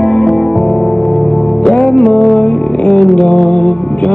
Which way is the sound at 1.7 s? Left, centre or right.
Centre.